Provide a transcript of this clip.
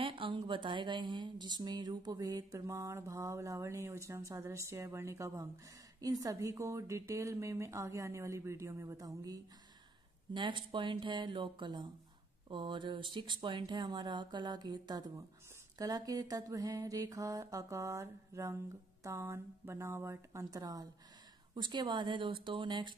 अंग बताए गए हैं जिसमें रूप भेद, प्रमाण, भाव, लावण्य, योजना, सादृश्य, वर्णिका भंग, इन सभी को डिटेल में मैं आगे आने वाली वीडियो में बताऊंगी। नेक्स्ट पॉइंट है लोक कला और 6 पॉइंट है हमारा कला के तत्व। कला के तत्व हैं रेखा, आकार, रंग, तान, बनावट, अंतराल। उसके बाद है दोस्तों नेक्स्ट।